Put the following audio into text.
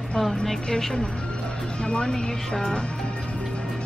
Oh, Nike Air siya, no? Namo ni siya.